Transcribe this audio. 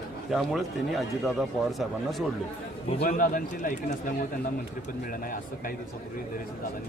त्यामुळेच त्यांनी अजितदादा पवार साहेबांना सोडले. बबनदादांची लायकी नसल्यामुळे त्यांना मंत्रिपद मिळालं नाही, असं काही दिवसापूर्वी धैर्यशील दादांनी.